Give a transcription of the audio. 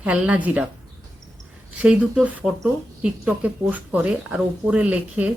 খেলনা জিরাফ, সেই দুটোর ফটো টিকটকে পোস্ট করে আর ওপরে লেখে।